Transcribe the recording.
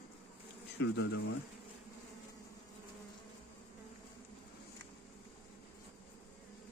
Şurada da var.